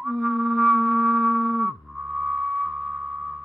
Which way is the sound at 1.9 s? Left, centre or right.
Centre.